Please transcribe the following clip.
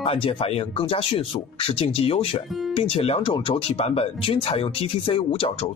按键反应更加迅速，是竞技优选，并且两种轴体版本均采用 TTC 五角轴。